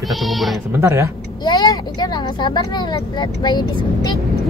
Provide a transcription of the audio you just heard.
Kita tunggu bundanya sebentar ya. Iya ya, Ica udah nggak sabar nih lihat-lihat bayi disuntik.